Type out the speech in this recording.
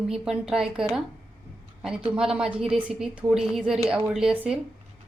तुम्ही पण ट्राय करा आणि तुम्हाला माझी ही रेसिपी थोडीही जरी आवडली असेल.